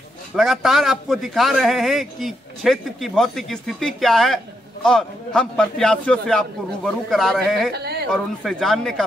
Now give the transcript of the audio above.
लगातार आपको दिखा रहे हैं कि क्षेत्र की भौतिक स्थिति क्या है और हम प्रत्याशियों से आपको रूबरू करा रहे हैं और उनसे जानने का।